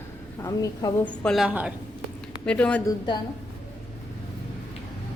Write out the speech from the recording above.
আমি খাবো ফলাহার। বেটু, আমার দুধ আনো।